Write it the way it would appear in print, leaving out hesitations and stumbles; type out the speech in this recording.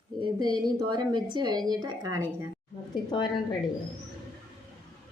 ഇത് ഇനി തോരൻ വെച്ച് കഴിഞ്ഞിട്ട് കാണിക്കാം. മത്തിത്തോരൻ റെഡിയായി.